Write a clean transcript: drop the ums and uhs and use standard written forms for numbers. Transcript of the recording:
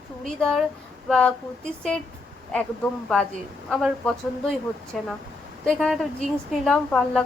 চুড়িদার বা কুর্তি সেট একদম বাজে, আমার পছন্দই হচ্ছে না। তো এখানে একটা জিন্স নিলাম, ভালো।